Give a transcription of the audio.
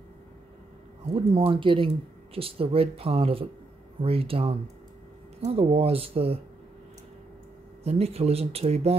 I wouldn't mind getting just the red part of it redone. Otherwise, the nickel isn't too bad.